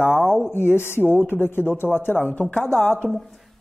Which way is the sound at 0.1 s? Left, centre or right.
Centre.